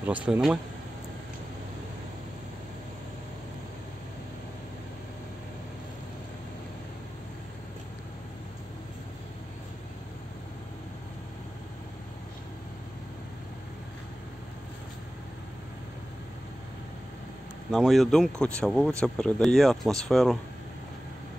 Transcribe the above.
Рослинами. На мою думку, ця вулиця передає атмосферу.